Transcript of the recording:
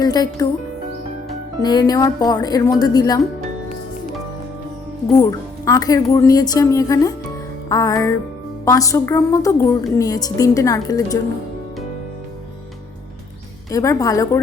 তেলটা একটু নেড়ে নেওয়ার পর এর মধ্যে দিলাম গুড়, আখের গুড় নিয়েছি আমি এখানে, আর 500 গ্রাম মতো গুড় নিয়েছি 3টে নারকেলের জন্য। এবার ভালো করে।